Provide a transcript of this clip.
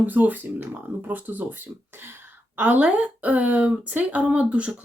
Зовсім нема, ну просто зовсім. Але цей аромат дуже